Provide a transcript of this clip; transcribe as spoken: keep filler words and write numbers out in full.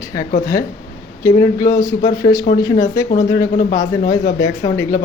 এক কথায়। ক্যাবিনেটগুলো super fresh condition আছে, কোনো ধরনের কোনো বাজে নয়েজ বা ব্যাক সাউন্ড এগুলো।